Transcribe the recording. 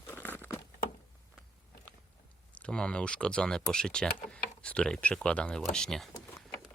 Tu mamy uszkodzone poszycie, z której przekładamy właśnie.